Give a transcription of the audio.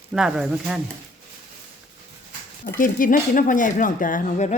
น่าอร่อยไหมคะนี่ เอากินกินนะกินน้ำพ่อใหญ่พี่น้องจ๋าน้องเวท